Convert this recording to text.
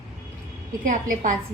इथे आपले 5.